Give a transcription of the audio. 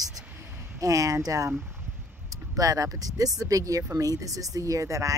And but this is a big year for me. This is the year that I